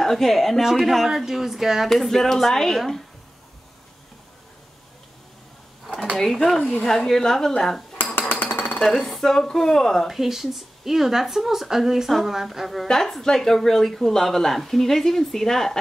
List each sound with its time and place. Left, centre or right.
0.0 s a woman's voice: centre
1.9 s a woman's voice: centre
6.1 s speech: centre
8.0 s a sound: left
8.8 s speech: centre
10.0 s a woman's voice: centre
12.9 s speech: centre